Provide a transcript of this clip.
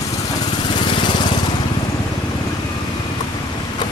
(no speech)